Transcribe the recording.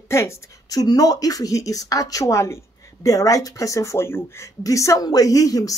Test to know if he is actually the right person for you. The same way he himself.